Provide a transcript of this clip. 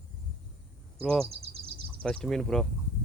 Bro first mean bro.